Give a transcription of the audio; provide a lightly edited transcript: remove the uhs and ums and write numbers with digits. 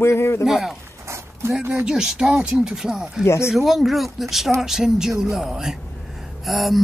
We're here at the Now, they're just starting to flower. Yes. There's one group that starts in July.